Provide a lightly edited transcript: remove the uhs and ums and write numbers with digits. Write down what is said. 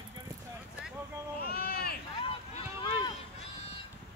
Go, go, go.